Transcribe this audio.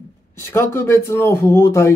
資格別の不法滞